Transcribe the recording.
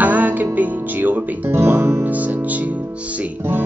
I could be G over B, one to set you C.